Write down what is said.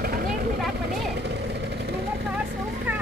มานี่พี่รักมานี่ ดูนะคะสูงค่ะ